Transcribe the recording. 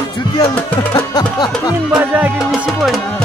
3 بجا کی نیشی بوئے نا۔